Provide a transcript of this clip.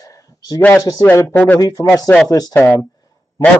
So you guys can see I didn't pull no heat for myself this time. Mark.